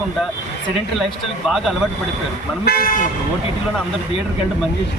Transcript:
Sedentary life style బాగా అలవాటు పడిపోయారు. మనమే చూస్తున్నప్పుడు ఓటీటీలోనే అందరూ థియేటర్కి వెళ్ళడం బంద్ చేసి.